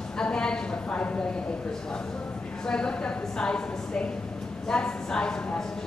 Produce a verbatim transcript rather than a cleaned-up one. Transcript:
Imagine what five million acres was. So I looked up the size of the state. That's the size of Massachusetts.